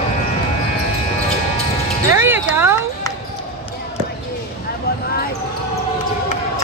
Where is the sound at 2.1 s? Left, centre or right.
Centre.